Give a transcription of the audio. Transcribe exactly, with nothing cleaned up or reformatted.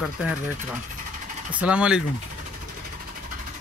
करते हैं रेत का। अस्सलाम वालेकुम।